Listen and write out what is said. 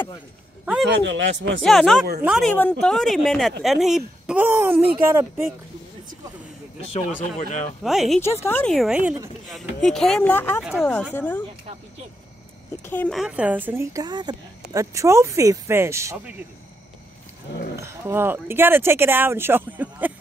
Not even, the last one, so it's yeah, not over. Not even 30 minutes, and he, boom, he got a big. The show is over now. Right, he just got here, right? And he came after us. He came after us, and he got a trophy fish. How big is it? Well, you got to take it out and show him.